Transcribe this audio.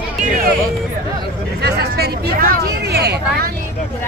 Να σας περιποιηθώ, κύριε.